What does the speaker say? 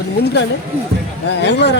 ముందుకు రండి.